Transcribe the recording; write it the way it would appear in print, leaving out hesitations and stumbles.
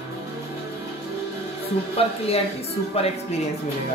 Super clarity, super experience मिलेगा।